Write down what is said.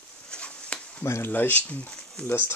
Meinen leichten